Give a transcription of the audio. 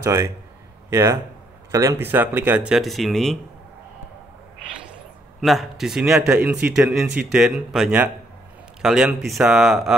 coy. Ya, kalian bisa klik aja di sini. Nah, di sini ada insiden-insiden banyak. Kalian bisa